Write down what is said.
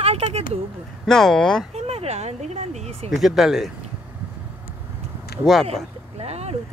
Alta que tú, pues. No. Es más grande, es grandísima. ¿Y qué tal es? Guapa. Claro.